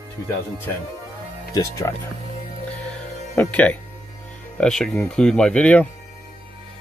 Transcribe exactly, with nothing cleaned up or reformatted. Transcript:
two thousand ten disk drive. Okay, that should conclude my video.